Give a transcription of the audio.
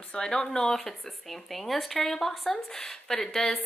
So I don't know if it's the same thing as cherry blossoms, but it does